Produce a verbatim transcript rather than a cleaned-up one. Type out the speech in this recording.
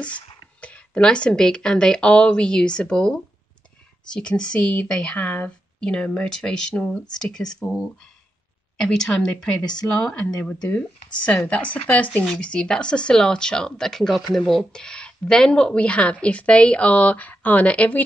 They're nice and big, and they are reusable. So you can see they have, you know, motivational stickers for every time they pray the Salah and their wudu. So that's the first thing you receive. That's a Salah chart that can go up on the wall. Then what we have, if they are, oh, now every